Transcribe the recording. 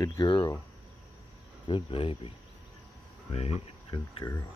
Good girl. Good baby. Wait, good girl.